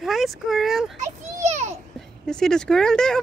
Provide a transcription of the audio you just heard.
Hi, squirrel. I see it. You see the squirrel there?